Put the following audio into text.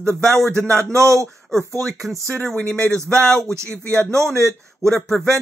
The vower did not know or fully consider when he made his vow, which if he had known it, would have prevented.